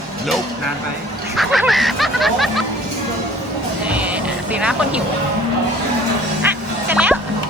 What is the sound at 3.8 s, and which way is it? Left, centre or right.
Speech, centre.